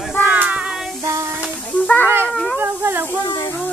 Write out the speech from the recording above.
Bye. Bye. Bye.